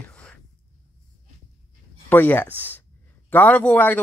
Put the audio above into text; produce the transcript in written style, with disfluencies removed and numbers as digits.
But yes, God of War Ragnarok.